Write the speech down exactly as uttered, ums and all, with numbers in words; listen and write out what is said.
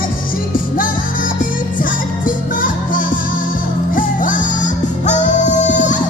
다시 나를 찾지 마. 아, 아.